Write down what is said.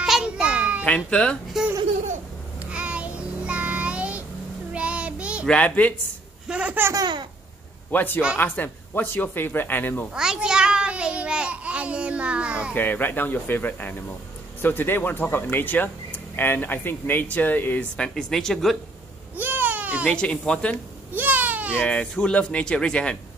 Panther. Panther? I like rabbit. Rabbits? Ask them, what's your favorite animal? What's your favorite animal? Okay, write down your favorite animal. So today we want to talk about nature, and I think nature is nature good? Yes. Is nature important? Yes. Yes. Who loves nature? Raise your hand.